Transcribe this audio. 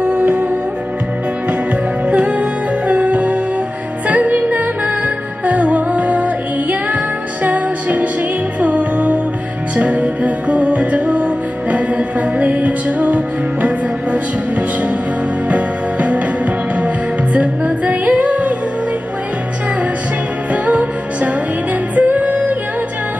曾经他们和我一样相信幸福，这一刻孤独待在房里住，我怎么去住？怎么在夜里回家幸福？少一点自由就。